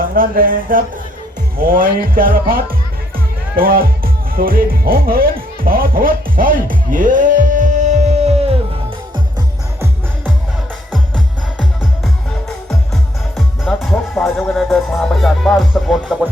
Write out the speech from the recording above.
ทางด้านแดงครับ มวยจารพัฒ จังหวัดสุรินทร์หงเหินต่อธวัชชัยเยี่ยม นักชกฝ่ายน้ำเงินเดินทางมาจากบ้านสกลตำบล